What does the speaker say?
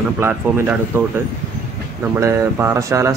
പ്ലാറ്റ്ഫോമിന്റെ അടുത്തോട്ട്. നമ്മൾ പാറശാല.